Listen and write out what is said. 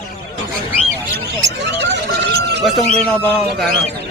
Boss, tong Renova mo magkano?